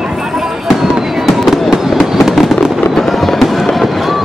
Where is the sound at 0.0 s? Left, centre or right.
Right.